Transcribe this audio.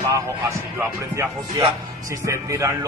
Bajo, así yo aprendí a josear. Si se tiran los